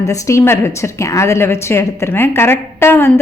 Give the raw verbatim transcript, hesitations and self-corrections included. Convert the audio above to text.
அந்த ஸ்டீமர் வச்சுருக்கேன், அதில் வச்சு எடுத்துருவேன். கரெக்டாக வந்து.